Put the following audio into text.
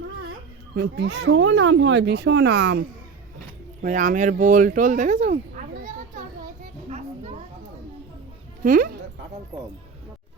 ভীষণ আম হয়, ভীষণ আম। ওই আমের বোল টোল দেখেছো? হুম। কাঁঠাল কম।